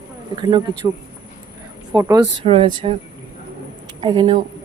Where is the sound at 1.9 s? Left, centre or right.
Centre.